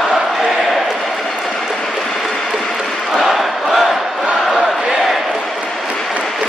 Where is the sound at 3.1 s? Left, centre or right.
Centre.